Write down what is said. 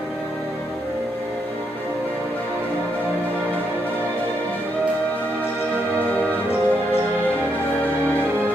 (no speech)